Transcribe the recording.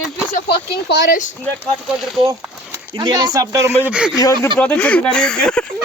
It's a fucking forest. இந்த காட்டுக்கு வந்திருக்கோம். இந்த இலை சாப்பிட்டா ரொம்ப இது வந்து புரதச்சத்து நிறைய இருக்கு.